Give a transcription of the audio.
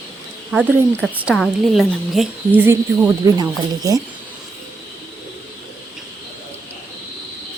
ಆದರೂ ಏನು ಕಷ್ಟ ಆಗಲಿಲ್ಲ ನಮಗೆ, ಈಸಿಲಿ ಹೋದ್ವಿ ನಾವು ಅಲ್ಲಿಗೆ.